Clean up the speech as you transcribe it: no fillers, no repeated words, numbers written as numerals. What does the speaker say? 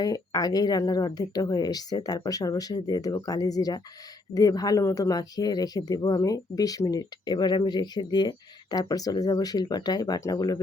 আগেই রান্নার অর্ধেকটা হয়ে এসছে। তারপর সর্বশেষ দিয়ে দেবো কালিজিরা, দিয়ে ভালো মতো মাখিয়ে রেখে দেবো আমি 20 মিনিট। এবার আমি রেখে দিয়ে তারপর চলে যাব শিলপাটায় বাটনাগুলো।